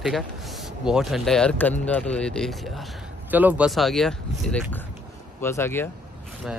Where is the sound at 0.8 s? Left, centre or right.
Centre.